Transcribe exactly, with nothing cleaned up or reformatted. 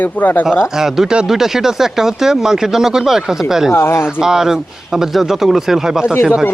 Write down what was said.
পুরাটা করা। হ্যাঁ, দুইটা দুইটা সেট আছে, একটা হচ্ছে মাংসের জন্য করবে আর একটা হচ্ছে প্যারেন্টস। হ্যাঁ, জি। আর আবার য- যতগুলো সেল হয়, বাচ্চা সেল হয়।